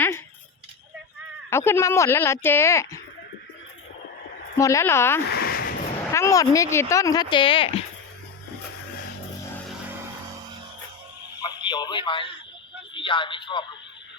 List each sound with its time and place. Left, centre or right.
1.5 s speech: centre
4.5 s speech: centre
5.3 s a sound: left
6.1 s speech: centre
11.4 s a sound: centre
12.9 s speech: left